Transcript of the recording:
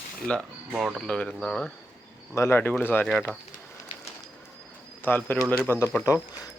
നല്ല ബോർഡറിൽ വരുന്നതാണ്. നല്ല അടിപൊളി സാരി കേട്ടോ. താല്പര്യമുള്ളവർ ബന്ധപ്പെട്ടോ.